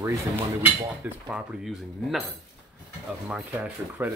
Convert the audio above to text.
Raising money, we bought this property using none of my cash or credit.